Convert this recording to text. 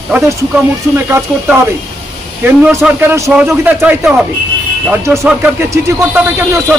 তাদের শুকা মরশুমে কাজ করতে হবে, কেন্দ্রীয় সরকারের সহযোগিতা চাইতে হবে, রাজ্য সরকারকে চিঠি করতে হবে কেন্দ্রীয় সরকার।